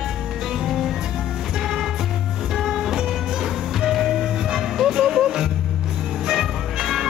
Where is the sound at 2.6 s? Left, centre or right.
Centre.